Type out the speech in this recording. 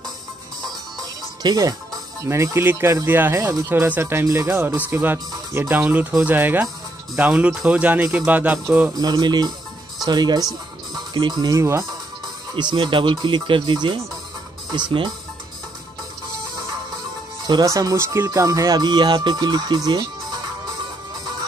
ठीक है, मैंने क्लिक कर दिया है। अभी थोड़ा सा टाइम लेगा और उसके बाद ये डाउनलोड हो जाएगा। डाउनलोड हो जाने के बाद आपको normally, sorry guys click नहीं हुआ, इसमें डबल क्लिक कर दीजिए। इसमें थोड़ा सा मुश्किल काम है, अभी यहाँ पे क्लिक कीजिए।